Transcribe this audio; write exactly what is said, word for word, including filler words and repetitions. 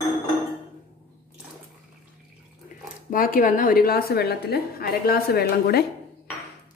ബാക്കി വന്ന ഒരു ഗ്ലാസ് വെള്ളത്തിൽ അര ഗ്ലാസ് വെള്ളം കൂടെ.